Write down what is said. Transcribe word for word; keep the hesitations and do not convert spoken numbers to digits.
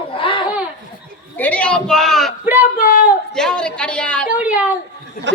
Idiyappa. இப்படியாப்போ. தேவரு கடையால். தேவடியால்.